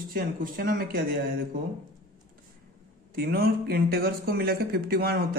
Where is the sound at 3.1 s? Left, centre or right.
Right.